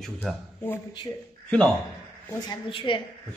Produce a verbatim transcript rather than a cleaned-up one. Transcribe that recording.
去不去？我不去。去了。我才不去。